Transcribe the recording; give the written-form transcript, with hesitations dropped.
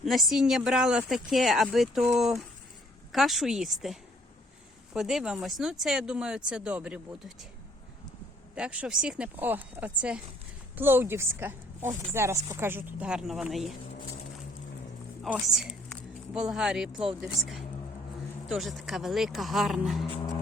Насіння брала таке, аби то кашу їсти. Подивимось. Ну, це, я думаю, це добрі будуть. Так що всіх не. О, оце Пловдівська. О, зараз покажу, тут гарно вона є. Ось, в Болгарії Пловдівська. Теж така велика, гарна.